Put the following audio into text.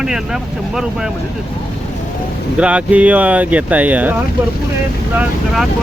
यांना 100 रुपयामध्ये देतो. ग्राहकही घेत आहे. ग्राहक भरपूर आहेत, ग्राहक.